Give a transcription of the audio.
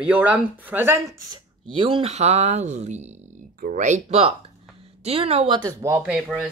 Ryoran presents Yoon-Ha Lee. Great book. Do you know what this wallpaper is?